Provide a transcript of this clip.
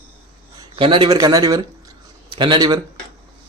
கண்ணாடி பாரு, கண்ணாடி பாரு, கண்ணாடி பாரு.